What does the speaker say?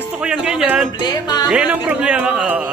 Gusto ko yan ganyan. Problema. Ganyan ang problema ko.